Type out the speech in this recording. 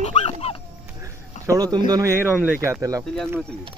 छोड़ो तुम दोनों यहीं रहो, हम लेके आते। लाओ। चलिए।